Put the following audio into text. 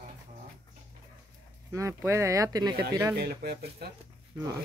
No se puede, allá tiene que tirarlo. ¿Le puede prestar? No.